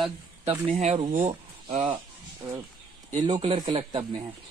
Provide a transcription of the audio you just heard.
Tub में है और वो येलो कलर के अलग टब में है।